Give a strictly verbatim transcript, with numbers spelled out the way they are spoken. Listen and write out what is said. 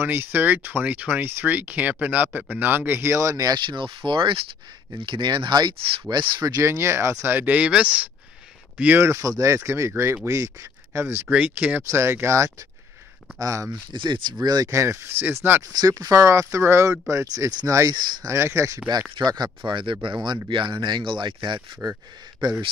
twenty-third, twenty twenty-three, camping up at Monongahela National Forest in Canaan Heights, West Virginia, outside of Davis. Beautiful day. It's gonna be a great week. I have this great campsite I got. Um, it's, it's really kind of, it's not super far off the road, but it's, it's nice. I mean, I could actually back the truck up farther, but I wanted to be on an angle like that for better